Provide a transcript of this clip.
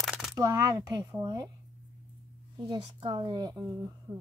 But I had to pay for it. He just got it and.